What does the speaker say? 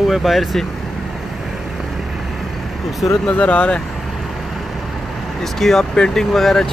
हुआ है बाहर से, खूबसूरत नज़र आ रहा है। इसकी आप पेंटिंग वगैरह।